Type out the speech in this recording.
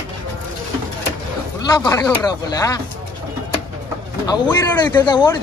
ஃபுல்லா பறக்க விடுறா போல. அவ உயிரோட தெரியுதா ஓடு.